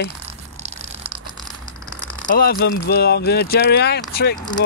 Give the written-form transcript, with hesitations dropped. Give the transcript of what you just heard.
A lot of them belong in a geriatric.